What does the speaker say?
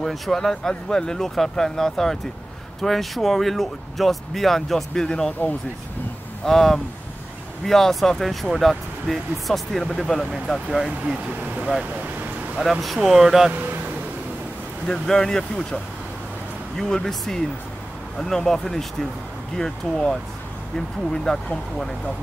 Ensure as well the local planning authority to ensure we look just beyond just building out houses. We also have to ensure that it's sustainable development that we are engaging in right now. And I'm sure that in the very near future, you will be seeing a number of initiatives geared towards improving that component of